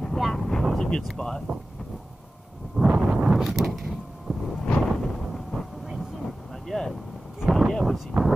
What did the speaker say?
Yeah. That was a good spot. Right here. Not yet. Not yet, Wissy.